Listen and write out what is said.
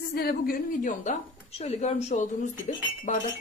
Sizlere bugün videomda şöyle görmüş olduğunuz gibi bardak.